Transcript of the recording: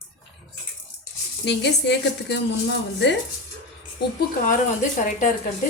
நீங்கள் சேர்க்கறதுக்கு முன்னே வந்து உப்பு காரம் வந்து கரெக்டாக இருக்கான்ட்டு.